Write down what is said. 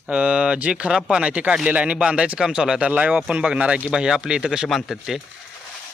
जे खराब पान आहे ते काढलेलं आहे आणि बांधायचं काम चालू आहे. आता लाईव्ह आपण बघणार आहे की भाई आपल्या इथं कसे बांधतात ते.